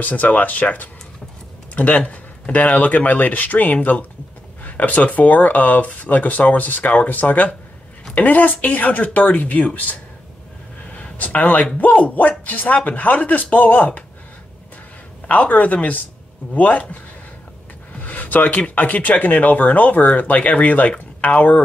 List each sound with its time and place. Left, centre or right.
0.0 s speech: left
10.9 s a sound: left
11.1 s speech: left
15.2 s speech: left